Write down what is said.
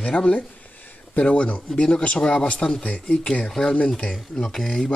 Pero bueno, viendo que sobra bastante y que realmente lo que iba